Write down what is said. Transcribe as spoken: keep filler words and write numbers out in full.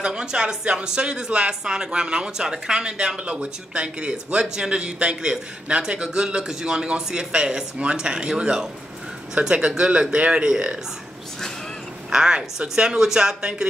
I want y'all to see, I'm gonna show you this last sonogram, and I want y'all to comment down below what you think it is. What gender do you think it is? Now take a good look, because you're only gonna see it fast one time. Here we go. So take a good look. There it is. All right, so tell me what y'all think it